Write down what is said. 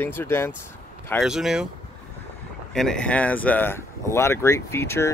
Dings or dents, tires are new, and it has a lot of great features.